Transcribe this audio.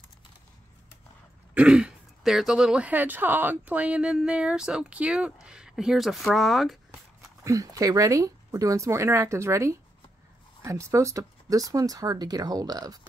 There's a little hedgehog playing in there. So cute. And here's a frog. Okay, ready? We're doing some more interactives. Ready? I'm supposed to, this one's hard to get a hold of.